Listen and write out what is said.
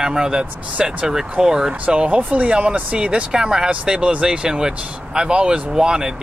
Camera that's set to record. So hopefully I want to see this camera has stabilization, which I've always wanted.